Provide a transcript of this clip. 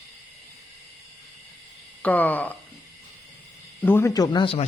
ก็ ดูให้มันจบนะสมา